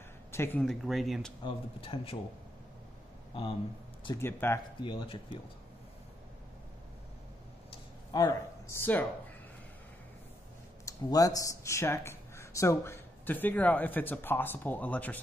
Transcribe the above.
taking the gradient of the potential to get back the electric field. All right, so let's check. So to figure out if it's a possible electrostatic